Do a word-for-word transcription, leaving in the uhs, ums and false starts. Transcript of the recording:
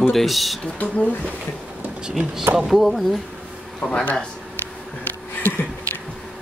Guys. Tutup lu. Sini. Tobu apa ini? Pemanas.